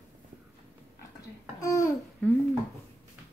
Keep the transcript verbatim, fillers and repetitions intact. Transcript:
아, 그래. 응. 음.